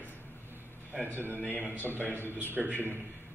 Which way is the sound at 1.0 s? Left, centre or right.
Right.